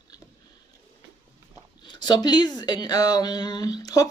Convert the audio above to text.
So please, hope.